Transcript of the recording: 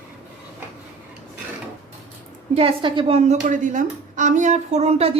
গ্যাসটাকে বন্ধ করে দিলাম। আমি আর ফোড়নটা।